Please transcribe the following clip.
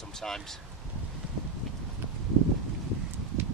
Sometimes.